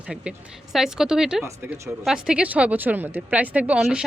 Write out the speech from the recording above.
থাকবে। সাইজ কত ভাই এটার? 5 থেকে 6 বছর। 5 থেকে 6 বছরের মধ্যে। প্রাইস থাকবে অনলি।